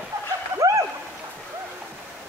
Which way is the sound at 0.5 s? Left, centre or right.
Right.